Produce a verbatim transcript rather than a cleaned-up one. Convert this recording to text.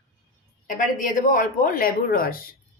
এবারে দিয়ে দেবো অল্প লেবুর রস।